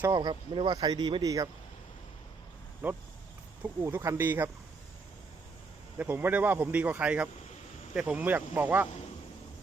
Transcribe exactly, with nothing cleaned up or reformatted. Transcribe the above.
ชอบครับ ไม่ได้ว่าใครดีไม่ดีครับ รถ ทุกอู่ทุกคันดีครับ แต่ผมไม่ได้ว่าผมดีกว่าใครครับ แต่ผมอยากบอกว่า